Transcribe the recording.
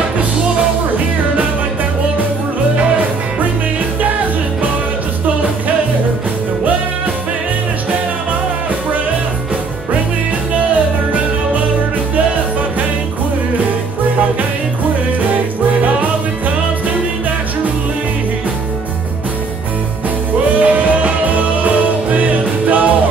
This one over here and I like that one over there. Bring me a dozen, boy, I just don't care. And when I finish and I'm all out of breath, bring me another and I love her to death. I can't quit, I can't quit, 'cause it comes to me naturally. Well, open the door.